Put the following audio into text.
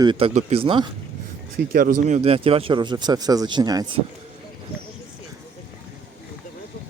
Так допізна. Скільки я розумію, в 9 вечора вже все зачиняється.